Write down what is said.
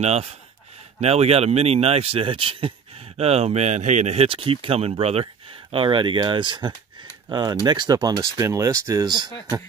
Enough. Now we got a mini knife's edge. Oh man, hey, and the hits keep coming, brother. Alrighty, guys. Next up on the spin list is...